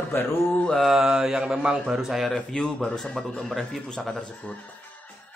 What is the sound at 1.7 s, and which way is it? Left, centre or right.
Speech, centre.